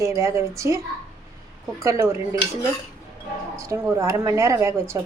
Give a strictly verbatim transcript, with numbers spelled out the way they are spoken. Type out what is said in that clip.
வேக வச்சு குக்கரில் ஒரு ரெண்டு விசில் வச்சுட்டுங்க. ஒரு அரை மணி நேரம் வேக வச்சா.